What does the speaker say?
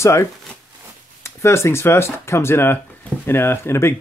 So first things first, comes in a big